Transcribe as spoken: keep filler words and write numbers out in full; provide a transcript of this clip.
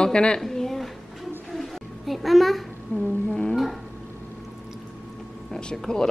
Milk in it? Yeah. Wait, Mama. Mm-hmm. That should cool it.